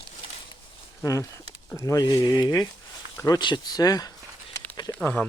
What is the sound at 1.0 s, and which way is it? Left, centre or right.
Speech, left.